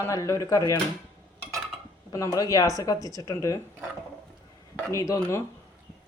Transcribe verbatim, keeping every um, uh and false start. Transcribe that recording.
നല്ലൊരു കറിയാണ്. അപ്പോൾ നമ്മൾ ഗ്യാസ് കത്തിച്ചിട്ടുണ്ട്. ഇനി ഇതൊന്ന്.